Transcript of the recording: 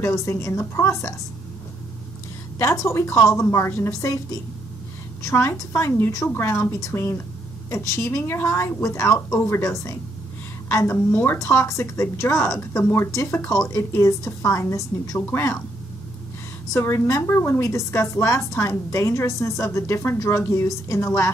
Overdosing in the process. That's what we call the margin of safety. Trying to find neutral ground between achieving your high without overdosing. And the more toxic the drug, the more difficult it is to find this neutral ground. So remember when we discussed last time the dangerousness of the different drug use in the last